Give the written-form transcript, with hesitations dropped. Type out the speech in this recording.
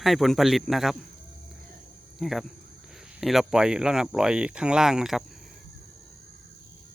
ให้ผลผลิตนะครับ นี่ครับ นี่เราปล่อยข้างล่างนะครับ